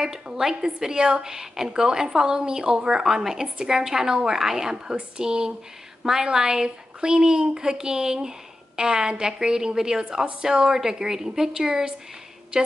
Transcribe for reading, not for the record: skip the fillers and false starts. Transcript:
Like this video and go and follow me over on my Instagram channel where I am posting my life, cleaning, cooking, and decorating videos also, or decorating pictures. Just